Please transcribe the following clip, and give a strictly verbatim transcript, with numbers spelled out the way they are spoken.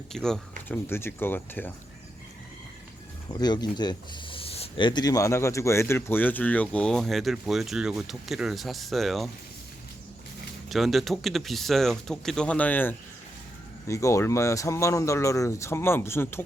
토끼가 좀 늦을 것 같아요. 우리 여기 이제 애들이 많아가지고 애들 보여주려고 애들 보여주려고 토끼를 샀어요. 저 근데 토끼도 비싸요. 토끼도 하나에 이거 얼마야? 삼만 원 달러를 삼만 무슨 토.